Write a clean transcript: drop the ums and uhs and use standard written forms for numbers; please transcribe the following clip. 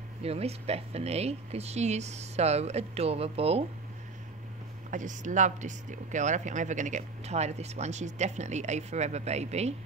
Little Miss Bethany, because she is so adorable. I just love this little girl. I don't think I'm ever going to get tired of this one. She's definitely a forever baby.